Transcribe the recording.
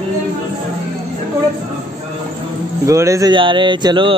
घोड़े से जा रहे हैं। चलो।